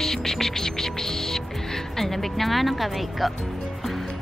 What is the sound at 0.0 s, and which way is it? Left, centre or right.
Music, centre.